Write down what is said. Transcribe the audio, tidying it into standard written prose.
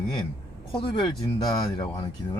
코드별 진단이라고 하는 기능을.